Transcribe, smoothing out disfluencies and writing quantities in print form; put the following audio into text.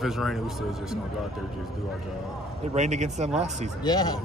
If it's raining, we still just gonna go out there and just do our job. It rained against them last season. Yeah.